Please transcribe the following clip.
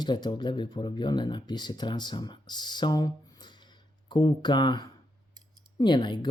Źle te odlewy porobione, napisy Transam są. Kółka nie najgorzej.